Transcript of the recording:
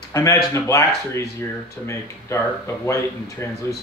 I imagine the blacks are easier to make dark, but white and translucent.